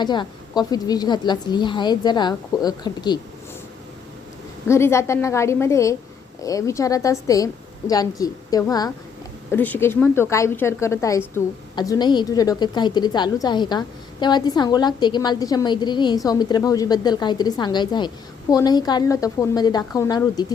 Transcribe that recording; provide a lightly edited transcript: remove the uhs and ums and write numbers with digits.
माझ्या कॉफीत विष घातला असेल. ही आहे जरा खटकी. घरी जाताना गाडीमध्ये विचारत असते जानकी, तेव्हा ऋषिकेश म्हणतो, काय विचार करत आहेस तू? अजूनही तुझ्या डोक्यात काहीतरी चालूच आहे का? तेव्हा ती सांगू लागते की मला तिच्या मैत्रिणी सौमित्र भाऊजीबद्दल काहीतरी सांगायचं आहे. फोनही काढलं होतं, फोनमध्ये दाखवणार होती.